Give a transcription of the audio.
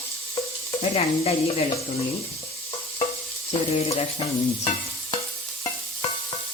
ഒരു 2 അല്ലി വെളുത്തുള്ളി, ചെറിയൊരു കഷ്ണം ഇഞ്ചി.